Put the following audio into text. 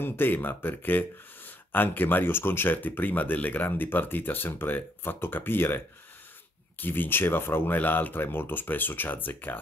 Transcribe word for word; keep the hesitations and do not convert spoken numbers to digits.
Un tema perché anche Mario Sconcerti prima delle grandi partite ha sempre fatto capire chi vinceva fra una e l'altra e molto spesso ci ha azzeccato.